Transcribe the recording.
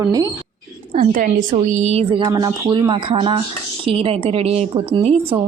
అంతే అండి. సో ఈజీగా మన పూల్ మఖానా ఖీర్ అయితే రెడీ అయిపోతుంది. సో